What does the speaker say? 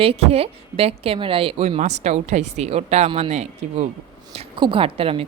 রেখে ব্যাক ক্যামেরায় ওই মাছটা উঠাইছি। ওটা মানে কি বলবো, খুব ঘাটতারামি।